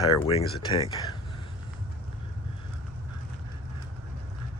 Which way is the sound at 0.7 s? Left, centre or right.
Centre.